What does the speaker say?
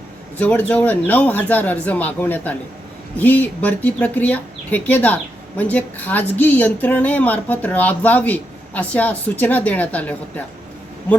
जवळजवळ 9,000 अर्ज मागवण्यात आले. ही भरती प्रक्रिया ठेकेदार म्हणजे खाजगी यंत्रणेमार्फत राबवावी अशा सूचना देण्यात आल्या होत्या.